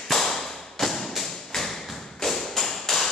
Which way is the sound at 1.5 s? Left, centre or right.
Centre.